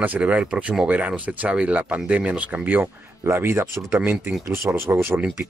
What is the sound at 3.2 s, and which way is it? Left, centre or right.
Speech, right.